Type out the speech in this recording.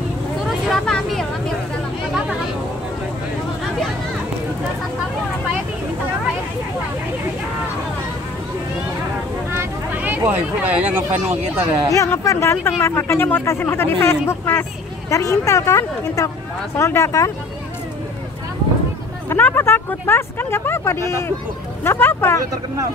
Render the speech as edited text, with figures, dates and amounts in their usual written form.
Suruh si Rafa ambil, ambil di dalam. Gak apa-apa kamu. Ambil. Penjelasan kamu sama Pak Edi, minta sama Pak Edi semua. Aduh, Pak Edi. Wah, ibu kayaknya ngefans sama kita deh. Iya, ngefans ganteng Mas, makanya mau kasih masuk di Facebook Mas. Dari Intel kan, Intel Polda kan. Kenapa takut Mas? Kan nggak apa-apa nggak apa-apa. Terkenal.